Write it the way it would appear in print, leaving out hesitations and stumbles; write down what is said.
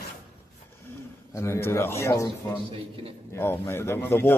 And then do that horrible fun. Oh mate, the